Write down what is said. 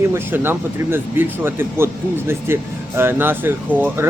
Що нам потрібно збільшувати потужності наших.